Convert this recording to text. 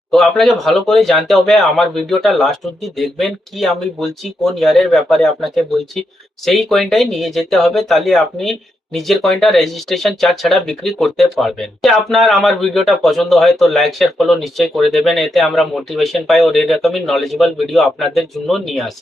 তো আপনাকে ভালো করে জানতে হবে, আমার ভিডিওটা লাস্ট অব্দি দেখবেন কি আমি বলছি, কোন ইয়ারের ব্যাপারে আপনাকে বলছি, সেই কয়েনটাই নিয়ে যেতে হবে, তাহলে আপনি নিজের কয়েনটা রেজিস্ট্রেশন চার্জ ছাড়া বিক্রি করতে পারবেন। যদি আপনার আমার ভিডিওটা পছন্দ হয় তো like, share, follow নিশ্চয়ই করে দেবেন। এতে আমরা মোটিভেশন পাই ও এরকমই নলেজেবল ভিডিও আপনাদের জন্য নিয়ে আসি।